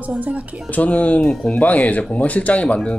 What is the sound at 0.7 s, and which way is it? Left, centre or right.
Speech, left.